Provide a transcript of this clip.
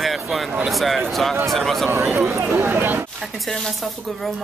Have fun on the side, so I consider myself a role model. I consider myself a good role model.